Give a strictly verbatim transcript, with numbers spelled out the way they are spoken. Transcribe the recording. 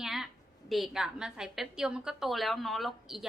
เนี้ยเด็กอ่ะมันใส่แป๊บเดียวมันก็โตแล้วเนาะแล้วอีก